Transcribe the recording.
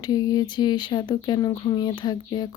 উঠে গিয়েছি, সাধু কেন ঘুমিয়ে থাকবে?